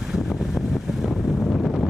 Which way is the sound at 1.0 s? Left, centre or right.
Centre.